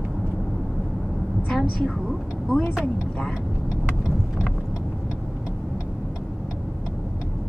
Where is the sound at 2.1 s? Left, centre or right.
Centre.